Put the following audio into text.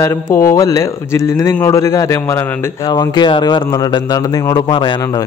ആരും പോവല്ലേ, ജില്ലിന് നിങ്ങളോടൊരു കാര്യം പറയാനുണ്ട്. അവൻ കയറി വരുന്നുണ്ട്, എന്താണ് നിങ്ങളോട് പറയാനുണ്ട്.